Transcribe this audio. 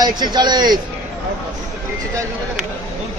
140, 140 रुपये.